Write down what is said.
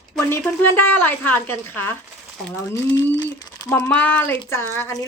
วันนี้เพื่อนๆได้อะไรทานกันคะ ของเรานี่มาม่าเลยจ้าอันนี้